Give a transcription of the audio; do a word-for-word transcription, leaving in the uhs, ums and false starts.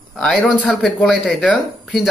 Iron sulphate गलायथायजों।